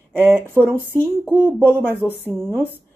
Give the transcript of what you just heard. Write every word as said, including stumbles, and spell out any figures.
É, foram cinco bolo mais docinhos.